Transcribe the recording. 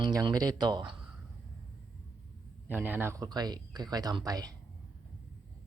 ยังไม่ได้ต่อ เดี๋ยวในอนาคตค่อยทำไป